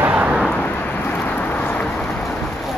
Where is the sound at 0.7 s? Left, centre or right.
Left.